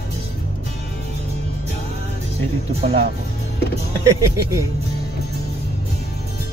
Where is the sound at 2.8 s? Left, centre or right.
Right.